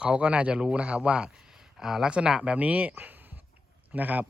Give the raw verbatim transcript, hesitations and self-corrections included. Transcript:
เขาก็น่าจะรู้นะครับว่า อ่าลักษณะแบบนี้ นะครับ